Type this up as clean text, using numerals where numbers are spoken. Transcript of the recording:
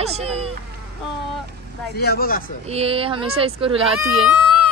सिया बघ असं. ये हमेशा इसको रुलाती है.